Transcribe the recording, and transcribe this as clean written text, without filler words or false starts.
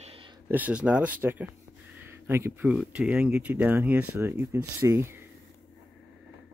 This is not a sticker. I can prove it to you. I can get you down here so that you can see.